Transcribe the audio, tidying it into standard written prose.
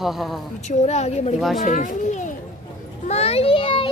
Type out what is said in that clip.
पीछे हो रहा है, आगे बढ़। नवाज शरीफ।